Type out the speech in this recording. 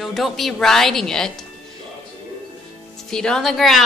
Don't be riding it. Feet on the ground.